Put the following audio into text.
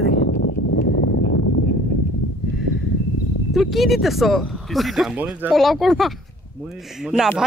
তুমি কি দিতেছো? পোলাও করবা না ভাই।